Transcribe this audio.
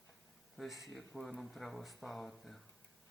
Тобто якою нам треба ставити.